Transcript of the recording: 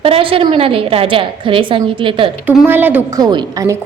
पराशर म्हणाले, राजा, खरे सांगितले तर तुम्हाला दुःख होईल आणि